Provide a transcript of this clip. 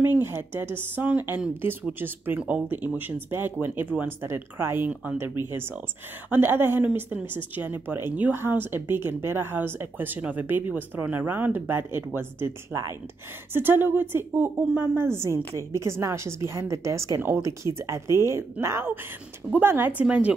Her daddy's song, and this would just bring all the emotions back when everyone started crying on the rehearsals. On the other hand, Mr. and Mrs. Jiyane bought a new house, a big and better house. A question of a baby was thrown around, but it was declined. Sithola ukuthi umama Zinhle, because now she's behind the desk and all the kids are there now. Kuba ngathi manje.